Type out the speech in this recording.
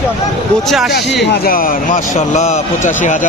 85,000, মাশাআল্লাহ, 85,000।